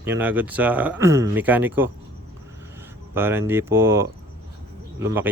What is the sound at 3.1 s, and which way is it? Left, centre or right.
Speech, centre.